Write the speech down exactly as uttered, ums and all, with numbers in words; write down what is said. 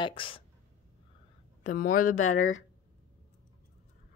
The more the better.